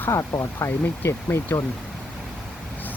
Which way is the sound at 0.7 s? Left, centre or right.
Left.